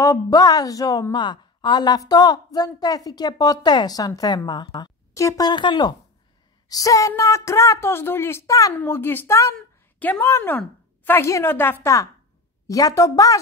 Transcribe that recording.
Μπάζωμα, αλλά αυτό δεν τέθηκε ποτέ σαν θέμα. Και παρακαλώ, σε ένα κράτος δουλιστάν μουγκιστάν και μόνον θα γίνονται αυτά. Για το